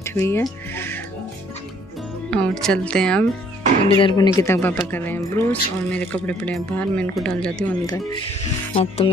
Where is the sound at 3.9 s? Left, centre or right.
Centre.